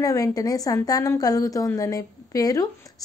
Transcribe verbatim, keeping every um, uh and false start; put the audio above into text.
వెంటనే సంతానం కలుగుతోందనే పేరు.